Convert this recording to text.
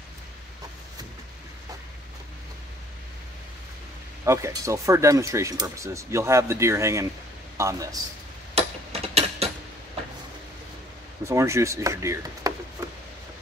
Okay, so for demonstration purposes, you'll have the deer hanging on this. This orange juice is your deer.